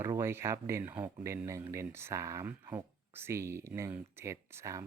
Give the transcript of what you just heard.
รวยครับ เด่น 6 เด่น 1 เด่น 3 6 4 1 7 3